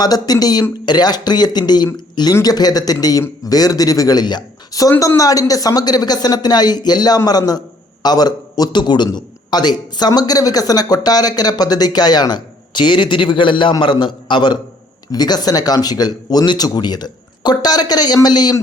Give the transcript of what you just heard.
മതത്തിന്റെയും രാഷ്ട്രീയത്തിന്റെയും ലിംഗഭേദത്തിന്റെയും വേർതിരിവുകളില്ല. സ്വന്തം നാടിന്റെ സമഗ്ര വികസനത്തിനായി എല്ലാം മറന്ന് അവർ ഒത്തുകൂടുന്നു. അതെ, സമഗ്ര വികസന കൊട്ടാരക്കര പദ്ധതിക്കായാണ് ചേരിതിരിവുകളെല്ലാം മറന്ന് അവർ വികസനകാംക്ഷികൾ ഒന്നിച്ചുകൂടിയത്. കൊട്ടാരക്കര MLAയും.